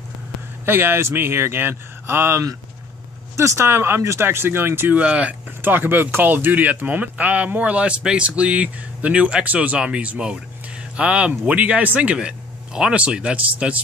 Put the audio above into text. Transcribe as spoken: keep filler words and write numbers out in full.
Hey guys, me here again. Um, this time I'm just actually going to uh, talk about Call of Duty at the moment. Uh, more or less, basically, the new Exozombies mode. Um, what do you guys think of it? Honestly, that's that's.